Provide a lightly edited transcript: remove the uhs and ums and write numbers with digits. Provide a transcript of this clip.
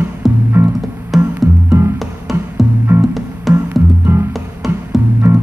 (no speech)